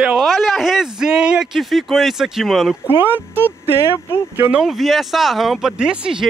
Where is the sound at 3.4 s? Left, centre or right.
Left.